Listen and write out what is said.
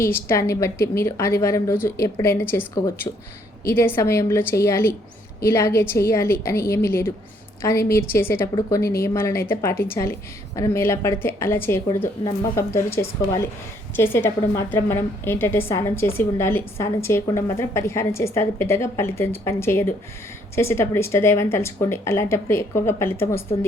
ఇష్టాన్ని బట్టి మీరు ఆదివారం రోజు ఎప్పుడైనా చేసుకోవచ్చు. ఇదే సమయంలో చేయాలి, ఇలాగే చేయాలి అని ఏమీ లేదు. కానీ మీరు చేసేటప్పుడు కొన్ని నియమాలను అయితే పాటించాలి. మనం ఎలా పడితే అలా చేయకూడదు, నమ్మకంతో చేసుకోవాలి. చేసేటప్పుడు మాత్రం మనం ఏంటంటే స్నానం చేసి ఉండాలి. స్నానం చేయకుండా మాత్రం పరిహారం చేస్తే అది పెద్దగా ఫలితం పనిచేయదు. చేసేటప్పుడు ఇష్టదైవాన్ని తలుచుకోండి, అలాంటప్పుడు ఎక్కువగా ఫలితం వస్తుంది.